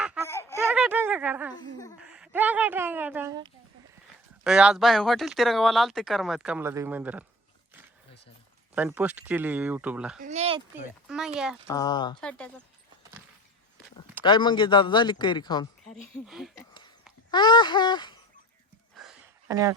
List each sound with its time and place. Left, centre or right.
0.0 s baby laughter: centre
0.3 s baby laughter: centre
0.5 s a sound: centre
1.5 s speech: centre
2.0 s speech: centre
8.7 s speech: centre
10.2 s speech: centre
11.1 s speech: centre
11.7 s speech: centre
14.3 s speech: centre
16.2 s speech: centre
17.3 s speech: centre
18.9 s a sound: centre